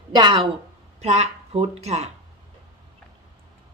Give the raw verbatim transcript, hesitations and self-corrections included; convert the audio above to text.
ดาวพระพุธค่ะ